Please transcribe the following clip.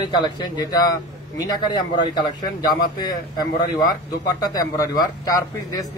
Collection, যেটা meenakari embroidery collection, জামাতে embroidery work, দোপাট্টাতে embroidery work, 4 piece dress.